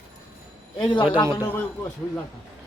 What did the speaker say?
এই যে লালটা, ওইটা মোটা। ওই লালটা।